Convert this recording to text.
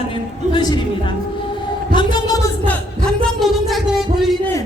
현실입니다. 감정노동자들의 권리는